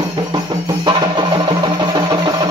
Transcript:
(no speech)